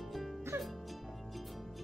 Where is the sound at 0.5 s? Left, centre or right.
Right.